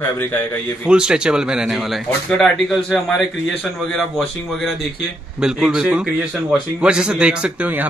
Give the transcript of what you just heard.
Fabric आएगा ये भी। फुल स्ट्रेचेबल में रहने वाला है। हॉटकट आर्टिकल से हमारे क्रिएशन वगैरह, वॉशिंग वगैरह देखिए। बिल्कुल बिल्कुल। क्रिएशन वॉशिंग वो जैसे देख सकते हो यहाँ।